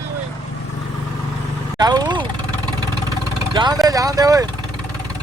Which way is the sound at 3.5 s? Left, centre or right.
Centre.